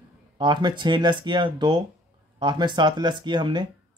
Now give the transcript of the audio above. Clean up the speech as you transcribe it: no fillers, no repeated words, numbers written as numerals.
8 में 6 लेस किया 2, 8 में 7 लेस किया हमने।